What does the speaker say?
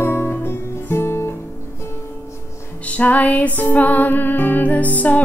Shies from the sorrow.